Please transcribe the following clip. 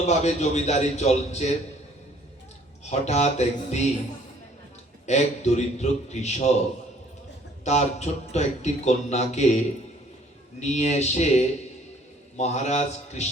ভাবে জমিদারি চলছে। হঠাৎ একদিন এক দরিদ্র কৃষক তার ছোট্ট একটি কন্যাকে নিয়ে এসে মহারাজ।